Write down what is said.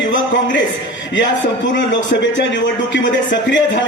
युवक काँग्रेस या संपूर्ण लोकसभेच्या निवडणुकीमध्ये सक्रिय झाले.